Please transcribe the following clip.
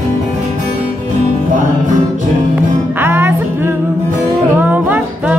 Eyes are blue, oh what fun.